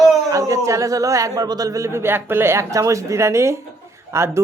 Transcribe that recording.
আজকের চ্যালেঞ্জ হলো একবার বোতল ফেলে এক পেলে এক চামচ বিরিয়ানি আর দু।